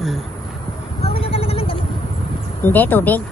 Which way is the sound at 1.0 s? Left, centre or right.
Centre.